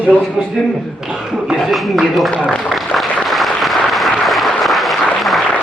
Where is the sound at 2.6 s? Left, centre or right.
Centre.